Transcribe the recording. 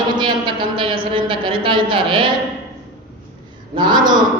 ದೇವತೆ ಅಂತಕ್ಕಂಥ ಹೆಸರಿಂದ ಕರಿತಾ ಇದ್ದಾರೆ. ನಾನು.